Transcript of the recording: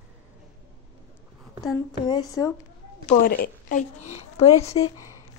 Tanto eso por ese.